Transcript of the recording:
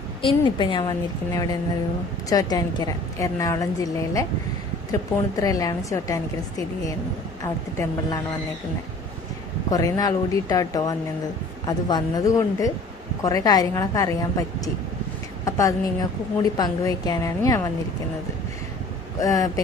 ഇന്നിപ്പോൾ ഞാൻ വന്നിരിക്കുന്നത് എവിടെയെന്നറിയോ? ചോറ്റാനിക്കര, എറണാകുളം ജില്ലയിലെ തൃപ്പൂണിത്തുറയിലാണ് ചോറ്റാനിക്കര സ്ഥിതി ചെയ്യുന്നത്. അവിടുത്തെ ടെമ്പിളിലാണ് വന്നേക്കുന്നത്. കുറേ നാൾ കൂടിയിട്ടാട്ടോ വന്നത്. അത് വന്നതുകൊണ്ട് കുറേ കാര്യങ്ങളൊക്കെ അറിയാൻ പറ്റി. അപ്പോൾ അത് നിങ്ങൾക്കും കൂടി പങ്കുവയ്ക്കാനാണ് ഞാൻ വന്നിരിക്കുന്നത്.